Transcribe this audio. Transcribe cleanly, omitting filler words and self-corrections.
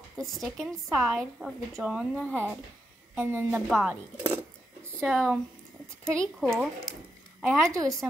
The stick inside of the jaw and the head, and then the body. So it's pretty cool. I had to assemble.